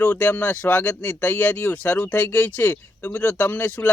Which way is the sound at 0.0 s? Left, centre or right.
Left.